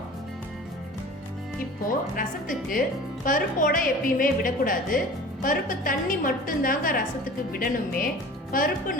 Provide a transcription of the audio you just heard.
இப்போது ரசத்துக்கு பருப்போட எப்பயுமே விடக்கூடாது. பருப்பு தண்ணி மட்டும்தாங்க ரசத்துக்கு விடணுமே. பருப்பு.